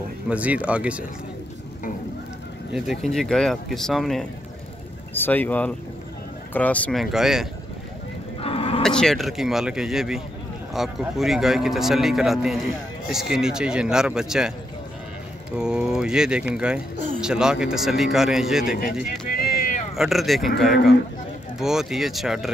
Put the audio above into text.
मज़ीद आगे चलते हैं। ये देखें जी, गाय आपके सामने है, साहिवाल क्रॉस में गाय है, अच्छे अडर की मालिक है ये भी। आपको पूरी गाय की तसल्ली कराते हैं जी। इसके नीचे ये नर बच्चा है। तो ये देखें, गाय चला के तसल्ली कर रहे हैं। ये देखें जी, अडर देखें गाय का, बहुत ही अच्छा अडर।